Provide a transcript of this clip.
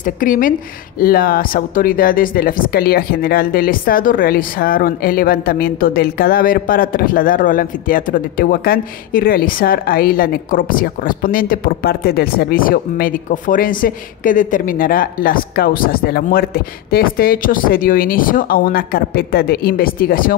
Este crimen, las autoridades de la Fiscalía General del Estado realizaron el levantamiento del cadáver para trasladarlo al anfiteatro de Tehuacán y realizar ahí la necropsia correspondiente por parte del Servicio Médico Forense, que determinará las causas de la muerte. De este hecho se dio inicio a una carpeta de investigación.